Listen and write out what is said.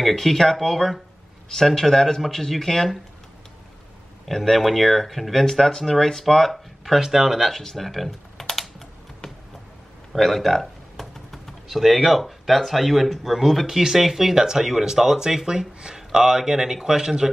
Your keycap over, center that as much as you can, and then when you're convinced that's in the right spot, press down and that should snap in. Right like that. So there you go. That's how you would remove a key safely. That's how you would install it safely. Again, any questions or